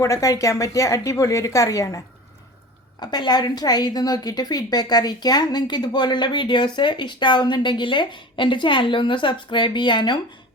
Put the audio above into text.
കൂടെ കഴിക്കാൻ പറ്റിയ അടിപൊളി ഒരു കറിയാണ്. അപ്പോൾ എല്ലാവരും ട്രൈ ചെയ്ത് നോക്കിയിട്ട് ഫീഡ്ബാക്ക് അറിയിക്കുക. നിങ്ങൾക്ക് ഇതുപോലുള്ള വീഡിയോസ് ഇഷ്ടമാവുന്നുണ്ടെങ്കിൽ എന്റെ ചാനലൊന്ന് സബ്സ്ക്രൈബ് ചെയ്യാനും.